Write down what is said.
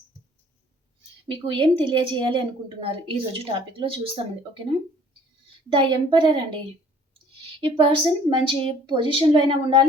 మీకు ఏం తెలియజేయాలి అనుకుంటున్నారు ఈరోజు టాపిక్లో చూస్తామండి. ఓకేనా? The emperor అండి. ఈ పర్సన్ మంచి పొజిషన్లో అయినా ఉండాలి.